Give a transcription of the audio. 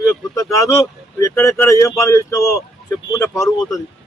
కొత్త కాదు. నువ్వు ఎక్కడెక్కడ ఏం పని చేసినావో చెప్పుకుంటే పరువు పోతుంది.